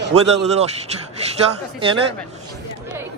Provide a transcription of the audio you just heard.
With a little sh in it.